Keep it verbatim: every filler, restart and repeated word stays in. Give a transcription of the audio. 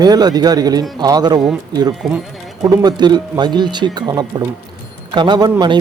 மேல் அதிகாரிகளின் ஆதரவும் இருக்கும். குடும்பத்தில் மகிழ்ச்சி காணப்படும். கணவன் மனைவி.